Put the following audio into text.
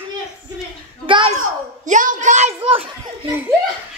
Guys, yo, guys, look.